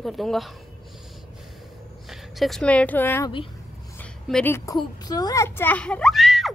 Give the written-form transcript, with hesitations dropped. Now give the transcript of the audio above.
कर दूंगा। 6 मिनट हुए हैं अभी। मेरी खूबसूरत चेहरा।